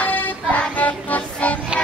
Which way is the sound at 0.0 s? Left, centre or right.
Left.